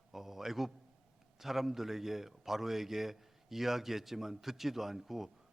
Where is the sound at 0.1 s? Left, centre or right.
Centre.